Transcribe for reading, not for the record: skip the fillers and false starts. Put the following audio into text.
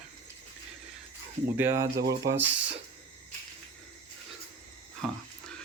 उद्या जवळपास हां.